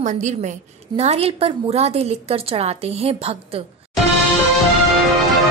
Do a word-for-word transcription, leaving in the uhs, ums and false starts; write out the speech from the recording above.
मंदिर में नारियल पर मुरादें लिखकर चढ़ाते हैं भक्त।